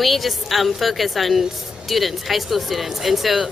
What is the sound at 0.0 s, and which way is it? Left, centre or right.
A woman's voice, centre.